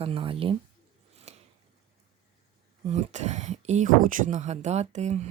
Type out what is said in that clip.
Каналі. От. І хочу нагадати,